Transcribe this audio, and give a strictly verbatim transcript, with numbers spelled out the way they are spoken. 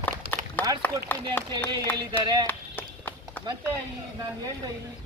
ಮಾಡಿಸ್ಕೊಡ್ತೀನಿ ಅಂತೇಳಿ ಹೇಳಿದ್ದಾರೆ. ಮತ್ತೆ ಈ ನಾನು ಹೇಳ್ದೆ ಇಲ್ಲಿ.